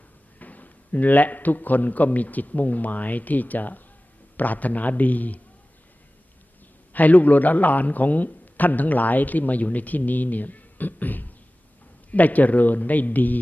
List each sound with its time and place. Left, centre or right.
0.3 s a man's voice: left
6.9 s a man's voice: left